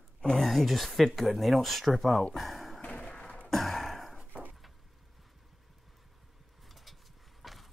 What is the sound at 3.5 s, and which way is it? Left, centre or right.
Sigh, centre.